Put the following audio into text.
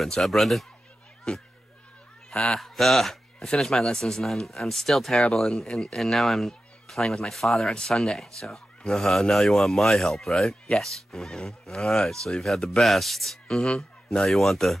Huh, Brendan? I finished my lessons and I'm still terrible, and now I'm playing with my father on Sunday, so. Uh-huh, now you want my help, right? Yes. Mm-hmm. All right, so you've had the best. Mm-hmm. Now you want the